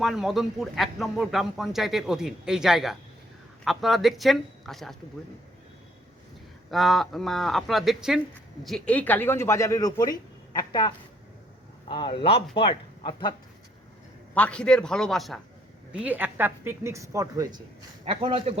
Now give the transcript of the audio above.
মদনপুর ১ নম্বর গ্রাম পঞ্চায়েতের অধীন এই জায়গা। আপনারা দেখছেন, কাছে আসতে ঘুরে নিন। আপনারা দেখছেন যে এই কালীগঞ্জ বাজারের ওপরই একটা লাভ বার্ড, অর্থাৎ পাখিদের ভালোবাসা দিয়ে একটা পিকনিক স্পট হয়েছে। এখন হয়তো।